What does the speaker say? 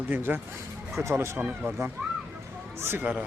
Olabildiğince kötü alışkanlıklardan, sigara,